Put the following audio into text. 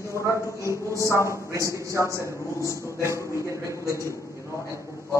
In order to impose some restrictions and rules so that we can regulate you and.